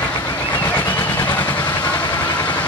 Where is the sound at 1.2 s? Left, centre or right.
Left.